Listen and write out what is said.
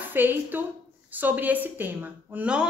Feito sobre esse tema. O nome